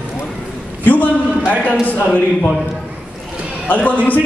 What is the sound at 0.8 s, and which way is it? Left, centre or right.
Speech, left.